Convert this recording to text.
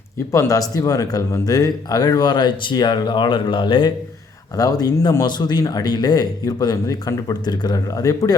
இப்போ அந்த அஸ்திபார கல் வந்து அகழ்வாராய்ச்சியாளர்களாலே, அதாவது இந்த மசூதியின் அடியிலே இருப்பது என்பதை கண்டுபிடித்திருக்கிறார்கள். அது எப்படி?